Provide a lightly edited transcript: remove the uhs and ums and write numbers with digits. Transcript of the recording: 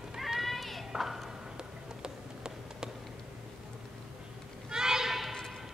はい。